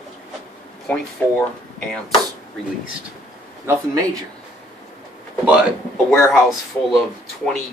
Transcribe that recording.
0.4 amps released. Nothing major. But a warehouse full of 20